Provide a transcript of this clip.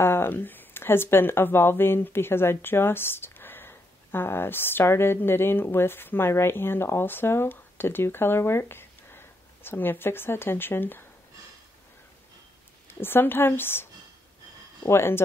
has been evolving because I just started knitting with my right hand also to do colorwork. So I'm going to fix that tension. Sometimes what ends